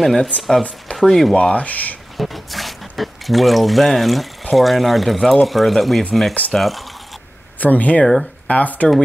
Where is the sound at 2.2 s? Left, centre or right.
Centre.